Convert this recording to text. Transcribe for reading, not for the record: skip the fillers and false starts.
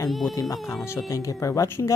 And Botim account. So thank you for watching, guys.